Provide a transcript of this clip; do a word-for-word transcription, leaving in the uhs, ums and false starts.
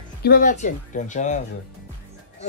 কিভাবে আছেন? টেনশন আছে।